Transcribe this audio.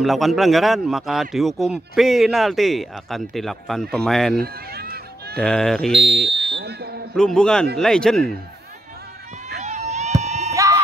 Melakukan pelanggaran maka dihukum penalti akan dilakukan pemain dari Plumbungan Legend.